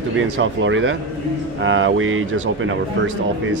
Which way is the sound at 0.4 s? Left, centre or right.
Right.